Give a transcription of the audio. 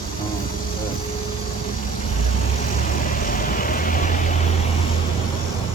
Tamam, evet.